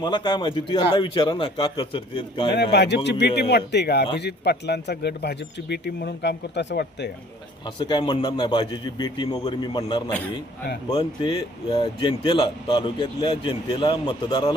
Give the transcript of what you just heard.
मला काय माहिती, तू यांना विचारा ना का कचरते काय नाही, नाही, भाजपची बी टीम वाटते का? हा? अभिजित पाटलांचा गट भाजपची बी टीम म्हणून काम करतो असं वाटतंय का? असं काय म्हणणार नाही, भाजपची बी टीम वगैरे मी म्हणणार नाही, पण ते जनतेला, तालुक्यातल्या जनतेला, मतदाराला.